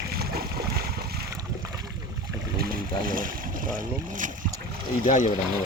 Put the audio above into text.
এইটা আইয়া।